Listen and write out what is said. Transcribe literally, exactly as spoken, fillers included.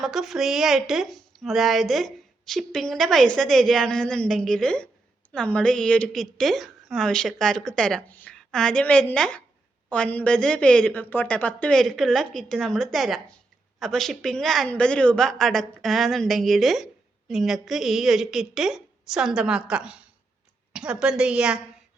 നമുക്ക് ഫ്രീ ആയിട്ട്, അതായത് ഷിപ്പിങ്ങിന്റെ പൈസ തരികയാണെന്നുണ്ടെങ്കിൽ നമ്മൾ ഈ ഒരു കിറ്റ് ആവശ്യക്കാർക്ക് തരാം. ആദ്യം വരുന്ന ഒൻപത് പേര് പോട്ടെ, പത്ത് പേർക്കുള്ള കിറ്റ് നമ്മൾ തരാം. അപ്പോൾ ഷിപ്പിങ് അൻപത് രൂപ അടക്കുകയാണെന്നുണ്ടെങ്കിൽ നിങ്ങൾക്ക് ഈ ഒരു കിറ്റ് സ്വന്തമാക്കാം. അപ്പോൾ എന്ത് ചെയ്യുക?